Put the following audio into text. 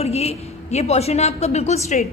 और ये पोर्शन है आपका बिल्कुल स्ट्रेट।